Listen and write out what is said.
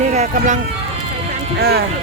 นี่ค่ะกำลัง